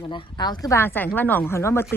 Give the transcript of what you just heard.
นะเอาคือบางสั่นคือว่าน้องหันว่ามา